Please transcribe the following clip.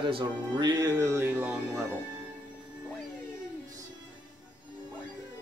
That is a really long level.